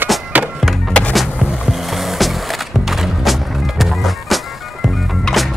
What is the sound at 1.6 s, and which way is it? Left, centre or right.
Skateboard, centre.